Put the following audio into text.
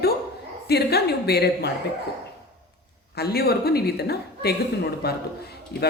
ತಿರ್ಗಾ ನೀವು ಬೇರೆದು ಮಾಡಬೇಕು. ಅಲ್ಲಿವರೆಗೂ ನೀವು ಇದನ್ನು ತೆಗೆದು ನೋಡಬಾರ್ದು. ಇವಾಗ.